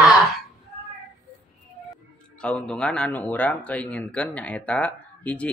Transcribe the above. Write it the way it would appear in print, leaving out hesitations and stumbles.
Kauntungan anu urang kainginkeun nyaeta: 1.